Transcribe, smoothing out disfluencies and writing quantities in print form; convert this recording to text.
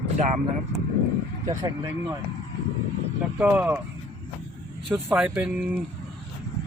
ดามนะครับ จะแข็งแรงหน่อย แล้วก็ ชุดไฟเป็น